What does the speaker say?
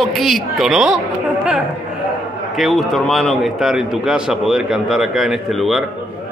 Poquito, ¿no? Qué gusto, hermano, estar en tu casa, poder cantar acá en este lugar.